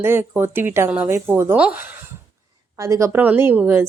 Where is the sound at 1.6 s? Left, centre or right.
Centre.